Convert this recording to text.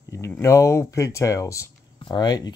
No pigtails. All right, you